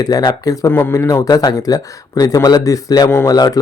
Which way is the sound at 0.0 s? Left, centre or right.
Centre.